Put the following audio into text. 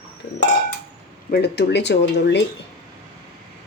പിന്നെ വെളുത്തുള്ളി, ചുവന്നുള്ളി.